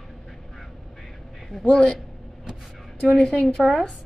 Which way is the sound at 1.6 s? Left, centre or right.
Left.